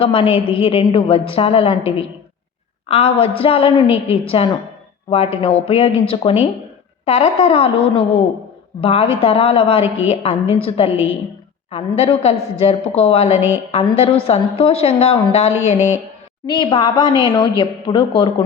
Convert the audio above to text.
అనేది రెండు వజ్రాల లాంటివి. ఆ వజ్రాలను నీకు ఇచ్చాను. వాటిని ఉపయోగించుకొని తరతరాలు నువ్వు భావితరాల వారికి అందించు తల్లి. అందరూ కలిసి జరుపుకోవాలని, అందరూ సంతోషంగా ఉండాలి అని నీ బాబా నేను ఎప్పుడూ కోరుకుంటాను.